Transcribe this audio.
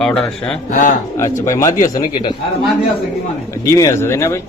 Powder আছে, হ্যাঁ? হ্যাঁ। আচ্ছা ভাই, মাদি আছে নাকি এটা? আর মাদি আছে কি মানে? ডিমে আছে, তাই না ভাই?